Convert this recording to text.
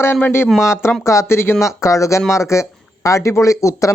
പറയാൻ വേണ്ടി മാത്രം കാത്തിരിക്കുന്ന കഴുകന്മാർക്ക് അടിപൊളി ഉത്തരം.